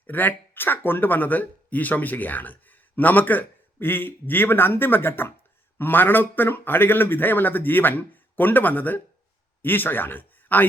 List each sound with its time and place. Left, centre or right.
0.1 s speech: left